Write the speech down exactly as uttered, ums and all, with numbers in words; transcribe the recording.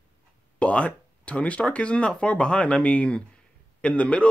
But Tony Stark isn't that far behind. I mean, in the middle